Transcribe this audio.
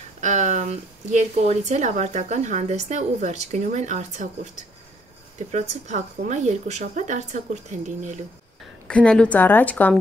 Երկու օրից էլ ավարտական հանդեսն է ու վերջ, գնում են արձակուրդ։ Դպրոցը փակվում է, երկու շաբաթ արձակուրդ են լինելու։ Քնելուց առաջ կամ